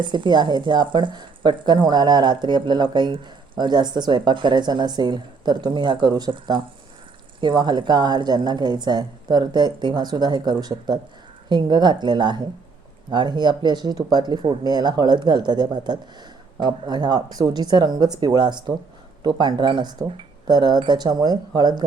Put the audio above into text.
Recipe आहेत ह्या आपण पटकन होणाऱ्या, रात्री आपल्याला काही जास्त स्वयंपाक करायचा नसेल तर तुम्ही ह्या करू शकता किंवा हलका आहार ज्यांना घ्यायचा आहे तर ते तेव्हासुद्धा हे करू शकतात. हिंग घातलेला आहे आणि ही आपली अशी तुपातली फोडणी, याला हळद घालतात या भातात. ह्या सोजीचा रंगच पिवळा असतो, तो पांढरा नसतो, तर त्याच्यामुळे हळद.